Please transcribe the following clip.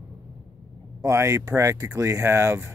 I practically have